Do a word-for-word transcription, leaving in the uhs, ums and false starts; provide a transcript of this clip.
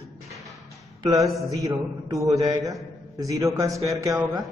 Plus zero two हो जाएगा। Zero का स्क्वायर क्या होगा?